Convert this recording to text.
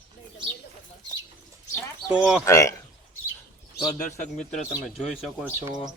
તો દર્શક મિત્રો, તમે જોઈ શકો છો.